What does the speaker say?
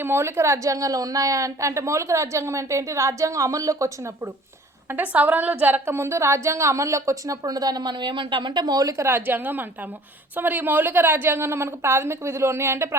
మౌలిక రాజ్యాంగంలో ఉన్నాయా అంటే మౌలిక రాజ్యాంగం అంటే ఏంటి? రాజ్యాంగం అమల్లోకి వచ్చినప్పుడు, అంటే సవరణలు జరగకముందు రాజ్యాంగం అమల్లోకి వచ్చినప్పుడు ఉన్నదాన్ని మనం ఏమంటామంటే మౌలిక రాజ్యాంగం అంటాము. సో మరి ఈ మౌలిక రాజ్యాంగంలో మనకు ప్రాథమిక విధులు ఉన్నాయి అంటే.